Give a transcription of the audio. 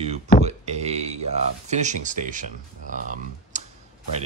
Put a finishing station right.